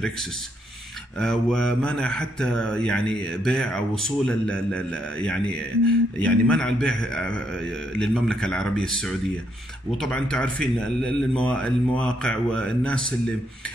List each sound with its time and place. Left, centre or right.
1.2 s a man's voice: centre